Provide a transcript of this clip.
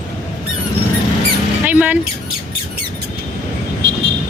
Ay man.